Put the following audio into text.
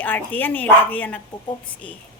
Arte yan eh. Lagi yan nagpo-pops eh.